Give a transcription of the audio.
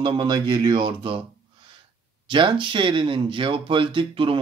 Anlamına geliyordu. Cend şehrinin jeopolitik durumu.